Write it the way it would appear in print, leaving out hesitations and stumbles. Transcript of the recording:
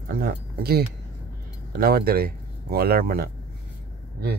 Ana, okay. Tanawa dire, mo alarm na. Okay.